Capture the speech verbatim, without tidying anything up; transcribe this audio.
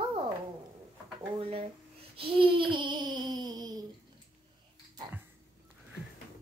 Oh, uno.